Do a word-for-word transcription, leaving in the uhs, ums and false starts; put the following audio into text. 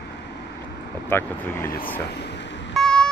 Вот так вот выглядит все.